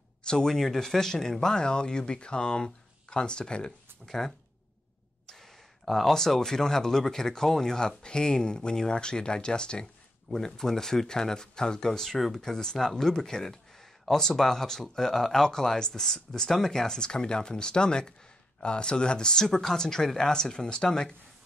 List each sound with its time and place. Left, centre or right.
0.2 s speech: centre
5.9 s speech: centre
10.3 s speech: centre